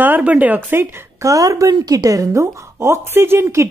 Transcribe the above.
Carbon dioxide carbon கிட்ட இருந்தும் oxygen கிட்ட.